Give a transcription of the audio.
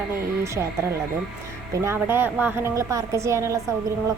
ഈ ക്ഷേത്രം ഉള്ളത്. പിന്നെ അവിടെ വാഹനങ്ങൾ പാർക്ക് ചെയ്യാനുള്ള സൗകര്യങ്ങളൊക്കെ.